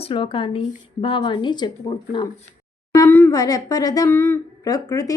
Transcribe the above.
శ్లోకాన్ని భావాన్ని చెప్పుకుంటున్నాం. వరపరదం ప్రకృతి.